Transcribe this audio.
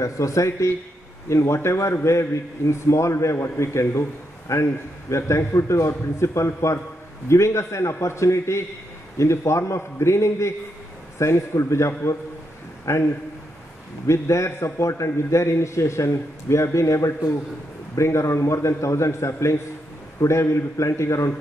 Society in whatever way, in small way what we can do. And we are thankful to our principal for giving us an opportunity in the form of greening the Sainik School Bijapur. And with their support and with their initiation, we have been able to bring around more than 1,000 saplings. Today we will be planting around